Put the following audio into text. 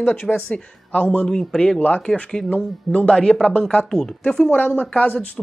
ainda estivesse arrumando um emprego lá, que acho que não daria para bancar tudo. Então eu fui morar numa casa de